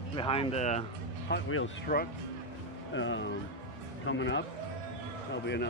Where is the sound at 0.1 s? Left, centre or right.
Centre.